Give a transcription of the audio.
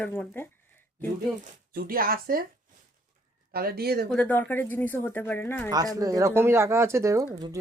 ওর মধ্যে, কিন্তু যদি আসে তাহলে দিয়ে দেবো। ওদের দরকারের জিনিসও হতে পারে না, এটা আমি আসলে এরকমই রাখা আছে, দেখো যদি।